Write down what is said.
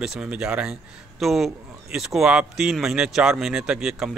समय में जा रहे हैं, तो इसको आप 3 महीने 4 महीने तक ये कमरे।